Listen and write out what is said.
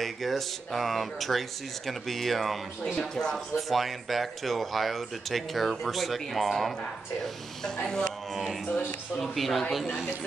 Vegas. Tracy's going to be flying back to Ohio to take care of her sick mom. You being ugly?